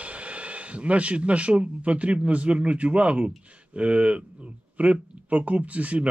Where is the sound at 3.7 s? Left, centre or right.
Right.